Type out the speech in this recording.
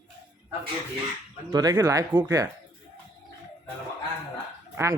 ครับ ตัวใดคือหลายกุกแท้ แต่ละว่าอ่างละ อ่าง